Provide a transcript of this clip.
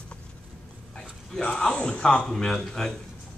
Yeah, I want to compliment.